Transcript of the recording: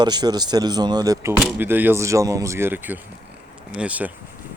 Sipariş veririz televizyonu, laptopu, bir de yazıcı almamız gerekiyor. Neyse.